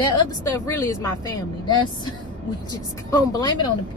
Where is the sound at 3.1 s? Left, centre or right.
Centre.